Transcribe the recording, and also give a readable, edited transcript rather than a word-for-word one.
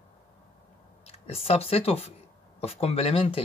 ال subset of complement.